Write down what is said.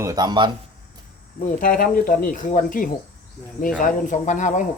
มื้อตามวัน มือทายทำอยู่ตอนนี้คือวันที่ 6 เมษายน